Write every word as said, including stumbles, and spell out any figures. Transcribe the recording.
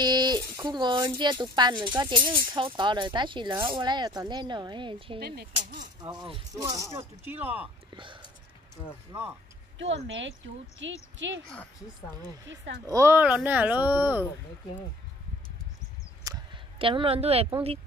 Khu ngôn chia tụ pan mình có chỉ những khâu tỏ rồi ta chỉ lỡ qua lấy là tỏ nên nổi chị. Ờ ờ, chua chua chú chí lo. Ờ, lo. Chua mẹ chú chí chí. Chí sang. Chí sang. Ô, nó nào luôn. Chẳng nó đuổi bông.